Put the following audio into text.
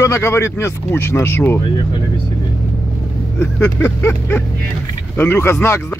Она говорит, мне скучно, шо? Поехали веселее. Андрюха, знак.